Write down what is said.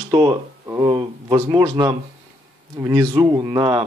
Что, возможно, внизу на